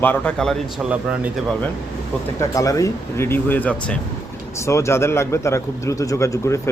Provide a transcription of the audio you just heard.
12টা colour ইনশাল্লাহ আপনারা নিতে পারবেন, প্রত্যেকটা কালারই রেডি হয়ে যাচ্ছে। সো যাদের লাগবে তারা খুব দ্রুত যোগাযোগ করে।